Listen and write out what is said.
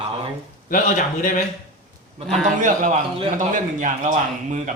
แล้วเอาจากมือได้ไหม มันต้องเลือกระหว่าง มันต้องเลือกหนึ่งอย่างระหว่างมือกับ